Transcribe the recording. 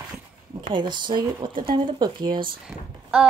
Okay, let's see what the name of the book is.